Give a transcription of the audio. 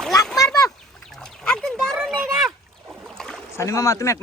লাফ মারবো একদম দারুণ এটা। সানি মামা, তুমি।